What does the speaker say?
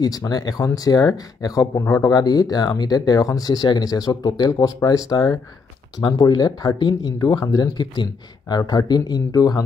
each, মানে এখন share 115 টকা দি অমিতে 13খন শ্বেয়াৰ কিনিছে। চ' টোটেল কষ্ট প্ৰাইচ তাৰ কিমান পৰিলে? 13 into 115 আৰু 13 ইণ্টু।